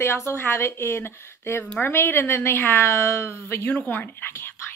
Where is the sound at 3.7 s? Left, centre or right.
Left.